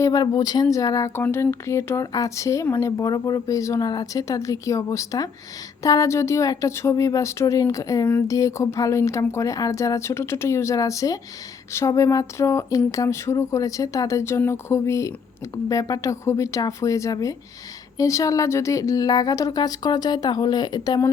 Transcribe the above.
এবার বুঝেন যারা কন্টেন্ট ক্রিয়েটর আছে, মানে বড় বড় পেজ ওনার আছে, তাদের কি অবস্থা। তারা যদিও একটা ছবি বা স্টোরি দিয়ে খুব ভালো ইনকাম করে, আর যারা ছোট ছোট ইউজার আছে, সবে মাত্র ইনকাম শুরু করেছে, তাদের জন্য খুবই ব্যাপারটা খুবই টাফ হয়ে যাবে। ইনশাআল্লাহ যদি লাগাতার কাজ করা যায় তাহলে তেমন।